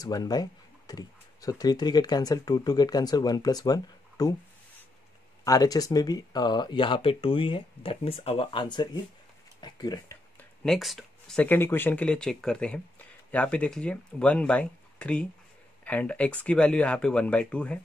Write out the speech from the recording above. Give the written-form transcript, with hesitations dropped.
1 by 3. So 3 3 get cancel, 2 2 get cancel, 1 plus 1 2. RHS में भी यहाँ पे 2 ही है, that means our answer is accurate. Next second equation के लिए चेक करते हैं। यहाँ पे देख लीजिए 1 by 3 and x की वैल्यू यहाँ पे 1 बाई 2 है।